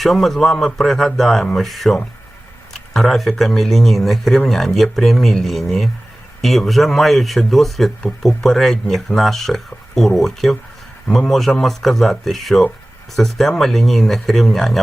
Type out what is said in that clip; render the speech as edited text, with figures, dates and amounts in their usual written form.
Що ми з вами пригадаємо, що графіками лінійних рівнянь є прямі лінії, і вже маючи досвід попередніх наших уроків, ми можемо сказати, що система лінійних рівнянь.